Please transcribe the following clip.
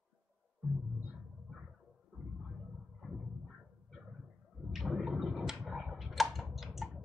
(no speech)